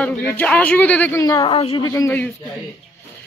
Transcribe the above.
आशू को दे दे कंगा, आशू भी कंगा यूज कर।